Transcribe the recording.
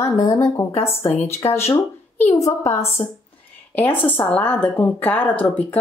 Banana com castanha de caju e uva passa. Essa salada com cara tropical.